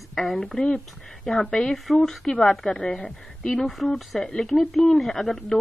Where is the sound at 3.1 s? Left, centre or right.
Centre.